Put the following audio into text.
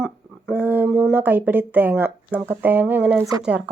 മൂന്നോ കൈപ്പിടി തേങ്ങ, നമുക്ക് തേങ്ങ എങ്ങനെയാണെന്ന് വെച്ചാൽ ചേർക്കാം.